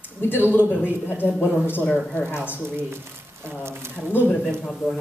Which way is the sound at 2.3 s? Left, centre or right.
Left.